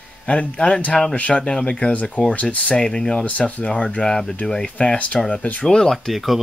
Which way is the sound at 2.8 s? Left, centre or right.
Centre.